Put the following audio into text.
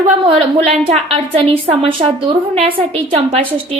मुलांच्या अडचणी, समस्या दूर होण्यासाठी चंपाषष्ठी.